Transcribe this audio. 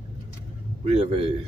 We have a